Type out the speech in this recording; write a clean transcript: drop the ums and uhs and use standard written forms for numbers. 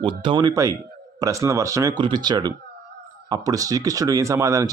ఉద్ధవునిపై ప్రశ్నల వర్షమే కురిపించాడు. అప్పుడు శ్రీకృష్ణుడు ఏం సమాధానం